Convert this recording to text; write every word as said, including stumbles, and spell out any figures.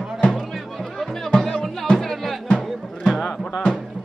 பொறுமையா போங்க, பொறுமையா போங்க, ஒன்றும் அவசரம் இல்லை. போட்டா.